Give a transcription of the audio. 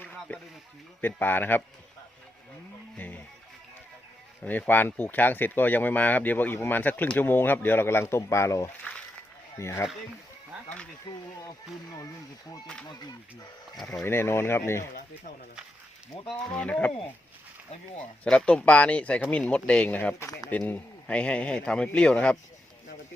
เป็นป่านะครับ นี่ ตอนนี้ควานผูกช้างเสร็จก็ยังไม่มาครับเดี๋ยวอีกประมาณสักครึ่งชั่วโมงครับเดี๋ยวเรากำลังต้มปลารอ นี่ครับ อร่อยแน่นอนครับนี่ นี่นะครับ สำหรับต้มปลานี่ใส่ขมิ้นมดแดงนะครับ เป็นให้ทำให้เปรี้ยวนะครับ